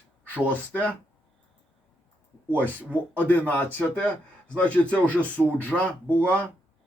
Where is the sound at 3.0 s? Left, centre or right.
Centre.